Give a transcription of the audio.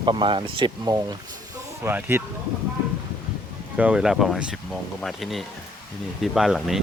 ประมาณ 10 โมง วันอาทิตย์ ก็เวลาประมาณ 10 โมงก็มาที่นี่ที่บ้านหลังนี้